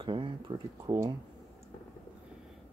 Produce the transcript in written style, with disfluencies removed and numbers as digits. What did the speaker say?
Okay, pretty cool.